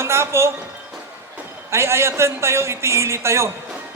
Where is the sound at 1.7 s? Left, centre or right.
Right.